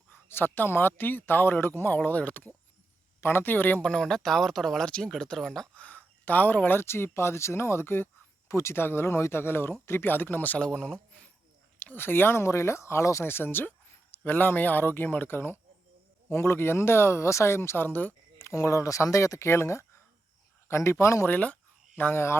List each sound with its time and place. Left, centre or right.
0.1 s speech: left
3.2 s speech: left
3.8 s speech: centre
5.7 s speech: left
8.4 s speech: left
10.6 s speech: centre
11.9 s speech: left
13.2 s speech: left
18.3 s speech: left
21.2 s cricket: left
22.1 s speech: left